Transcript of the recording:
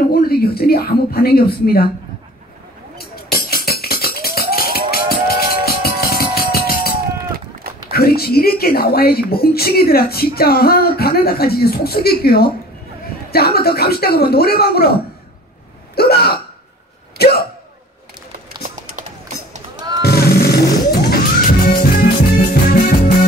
오늘도 여전히 아무 반응이 없습니다. 그렇지, 이렇게 나와야지 멍청이들아. 진짜 가는 날까지 이제 속썩일게요. 자, 한번 더 갑시다. 그러면 노래방으로 음악 큐!